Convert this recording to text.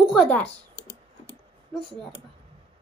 Bu kadar. Nasıl bir araba?